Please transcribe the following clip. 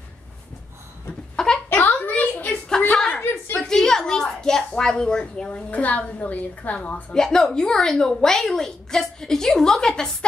Okay. It's 360. But do you at least get why we weren't healing you? Because I was in the lead. Because I'm awesome. Yeah, no, you were in the way lead. Just, if you look at the stats.